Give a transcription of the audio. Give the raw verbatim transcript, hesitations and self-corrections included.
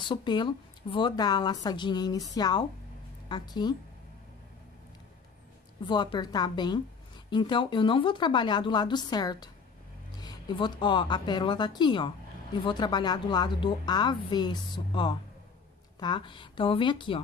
Pelo, vou dar a laçadinha inicial aqui. Vou apertar bem. Então, eu não vou trabalhar do lado certo. Eu vou, ó, a pérola tá aqui, ó. Eu vou trabalhar do lado do avesso, ó, tá? Então, eu venho aqui, ó.